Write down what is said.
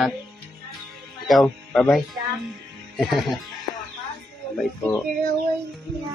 Ikaw, bye-bye. Bye-bye po.